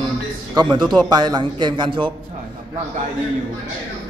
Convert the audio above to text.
ก็เหมือนทั่วๆไปหลังเกมการชก ใช่ครับร่างกายดีอยู่